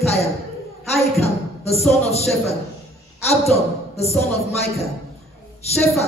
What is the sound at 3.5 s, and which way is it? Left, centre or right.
A woman's voice, left.